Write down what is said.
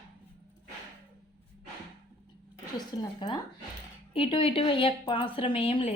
చూస్తున్నారు కదా, ఇటు ఇటు వేయక అవసరం ఏం లేదు.